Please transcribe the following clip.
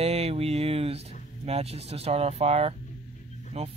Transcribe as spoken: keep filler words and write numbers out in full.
Today we used matches to start our fire. No.